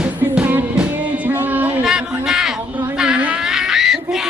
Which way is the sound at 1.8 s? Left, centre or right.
Centre.